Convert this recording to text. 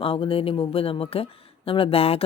ആകുന്നതിന് മുമ്പ് നമുക്ക് നമ്മളെ ബാഗ്.